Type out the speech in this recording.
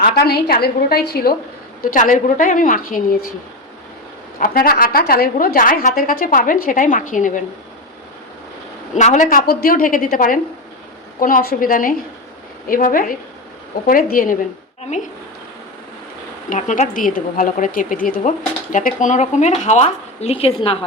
আটা নেই, চালের গুঁড়োটাই ছিল, তো চালের গুঁড়োটাই আমি মাখিয়ে নিয়েছি। আপনারা আটা চালের গুঁড়ো যাই হাতের কাছে পাবেন সেটাই মাখিয়ে নেবেন, না হলে কাপড় দিয়েও ঢেকে দিতে পারেন, কোনো অসুবিধা নেই। এইভাবে ওপরে দিয়ে নেবেন। আমি ঢাকনাটা দিয়ে দেবো, ভালো করে চেপে দিয়ে দেবো, যাতে কোনো রকমের হাওয়া লিকেজ না হয়।